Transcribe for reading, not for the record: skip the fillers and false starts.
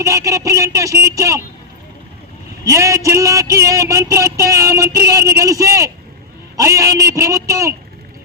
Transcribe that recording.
దాకా రిప్రజెంటేషన్ ఇచ్చాం. ఏ జిల్లాకి ఏ మంత్రి వస్తే ఆ మంత్రి గారిని కలిసి, అయ్యా మీ ప్రభుత్వం